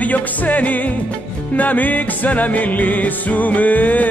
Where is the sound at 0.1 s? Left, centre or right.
Left.